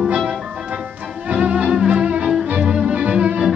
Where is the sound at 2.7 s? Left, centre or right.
Right.